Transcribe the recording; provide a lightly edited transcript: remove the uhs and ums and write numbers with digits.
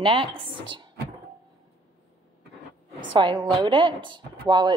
Next. So I load it while